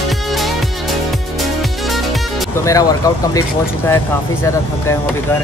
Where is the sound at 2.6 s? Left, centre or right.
Centre.